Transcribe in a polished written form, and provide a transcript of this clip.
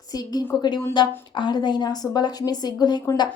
సిగ్గు ఇంకొకటి ఉందా? ఆడదైనా సుబ్బలక్ష్మి సిగ్గు లేకుండా.